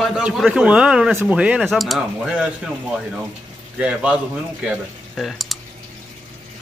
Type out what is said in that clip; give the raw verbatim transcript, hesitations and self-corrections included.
Tipo, daqui um ano, né? Se morrer, né? Sabe? Não, morrer acho que não morre, não. Porque é vaso ruim não quebra. É.